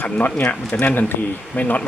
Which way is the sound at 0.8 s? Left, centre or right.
Left.